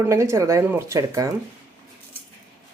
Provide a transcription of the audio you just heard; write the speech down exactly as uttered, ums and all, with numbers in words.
ഉണ്ടെങ്കിൽ ചെറുതായി ഒന്ന് മുറിച്ചെടുക്കാം.